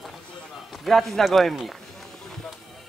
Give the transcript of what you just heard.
Gratis na gołębnik.